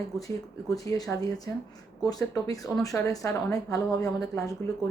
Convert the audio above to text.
গুছিয়ে গুছিয়ে সাজিয়েছেন। কোর্সের টপিকস অনুসারে স্যার অনেক ভালোভাবে আমাদের ক্লাসগুলো।